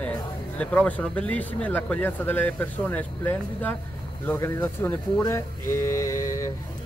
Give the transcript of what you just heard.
Le prove sono bellissime, l'accoglienza delle persone è splendida, l'organizzazione pure e